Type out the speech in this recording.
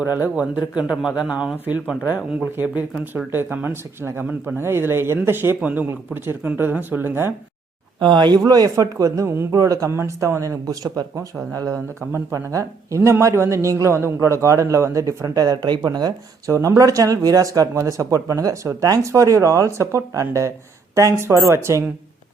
ஓரளவுக்கு வந்திருக்குன்ற மாதிரி தான் நானும் ஃபீல் பண்ணுறேன். உங்களுக்கு எப்படி இருக்குன்னு சொல்லிட்டு கமெண்ட் செக்ஷனில் கமெண்ட் பண்ணுங்கள். இதில் எந்த ஷேப் வந்து உங்களுக்கு பிடிச்சிருக்குன்றதும் சொல்லுங்கள். இவ்வளோ எஃபர்ட்க்கு வந்து உங்களோட கமெண்ட்ஸ் தான் வந்து எனக்கு பூஸ்டப்பாக இருக்கும். ஸோ அதனால் வந்து கமெண்ட் பண்ணுங்கள். இந்த மாதிரி வந்து நீங்களும் வந்து உங்களோட கார்டனில் வந்து டிஃப்ரெண்ட்டாக ஏதாவது ட்ரை பண்ணுங்கள். ஸோ நம்மளோட சேனல் வீராஸ் கார்டன் வந்து சப்போர்ட் பண்ணுங்கள். So thanks for your all support and thanks for வாட்சிங்.